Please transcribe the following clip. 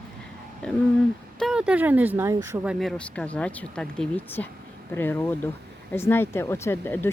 Та навіть не знаю, що вам і розказати. Отак дивіться природу. Знаєте, оце.